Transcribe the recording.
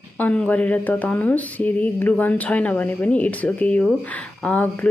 अन गरेर तताउनुहोस्। यदि ग्लुगन छैन भने पनि it's okay, यो ग्लु।